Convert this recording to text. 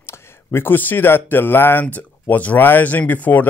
We could see that the land was rising before.